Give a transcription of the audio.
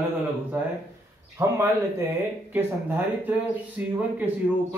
अलग अलग होता है। हम मान लेते हैं कि संधारित्र C1 के सिरों।